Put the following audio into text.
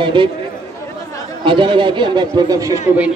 হবে। আজানের আগে আমরা প্রোগ্রাম শেষ করবো।